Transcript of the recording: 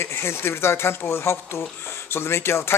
Heilt yfir í dag tempóið hátt og svolítið mikið af.